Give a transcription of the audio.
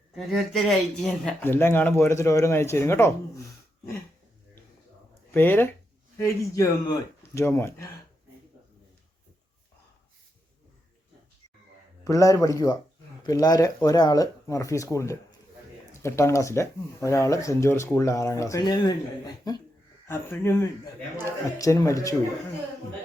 ഓരോരുത്തരയച്ചതാ. ഇതെല്ലാം കാണുമ്പോൾ ഓരോരുത്തർ ഓരോന്ന് അയച്ചു തരും കേട്ടോ. പേര്? പേര് ജോമോൻ. ജോമോൻ. പിള്ളേർ പഠിക്കുക. പിള്ളേർ ഒരാൾ മർഫി സ്കൂളിൽ 8ാം ക്ലാസ്സിൽ, ഒരാൾ സെൻറ്റ് ജോർജ് സ്കൂളിൽ 6ാം ക്ലാസ്സിൽ. അപ്പനും. അച്ഛനും മരിച്ചുപോയി.